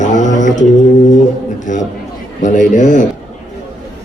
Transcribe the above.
าธุนะครับ มาเลยเด้อ